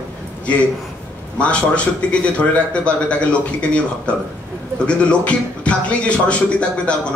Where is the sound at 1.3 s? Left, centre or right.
Centre.